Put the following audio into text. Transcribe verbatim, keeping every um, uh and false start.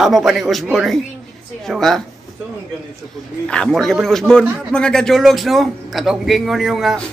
Amo pa ning usbon eh. So ha. Amo ra pa ning usbon. Mga kajologs no, katong gingon yung nga.